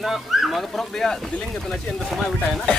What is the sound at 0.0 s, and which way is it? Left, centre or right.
Speech, centre.